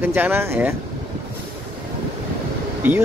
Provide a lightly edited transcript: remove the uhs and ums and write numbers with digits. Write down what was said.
Kencana ya. View.